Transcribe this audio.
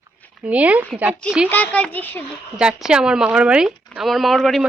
নিয়ে যাচ্ছি। যাচ্ছি আমার মামার বাড়ি। আমার মামার বাড়ি।